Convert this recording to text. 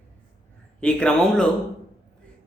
ఈ క్రమంలో